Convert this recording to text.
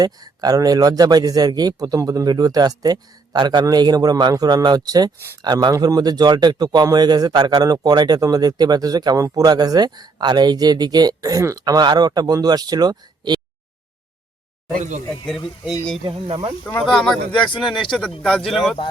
কারণ এই লজ্জা পাইতেছে আর কি প্রথম প্রথম ভিডিওতে আসতে, তার কারণে এখানে পুরো মাংস রান্না হচ্ছে। আর মাংসের মধ্যে জলটা একটু কম হয়ে গেছে, তার কারণে কড়াইটা তোমরা দেখতে পাচ্ছ কেমন পুরা গেছে। আর এই যে এদিকে আমার আরো একটা বন্ধু আসছিল। এইটা নামান। তোমরা তো আমাকে দেখছো না, নেক্সট দার্জিলিং।